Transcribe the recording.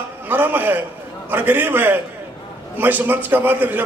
नरम है और गरीब है। मैं इस मंच का माध्यम से।